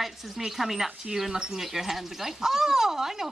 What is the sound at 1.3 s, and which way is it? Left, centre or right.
Speech, right.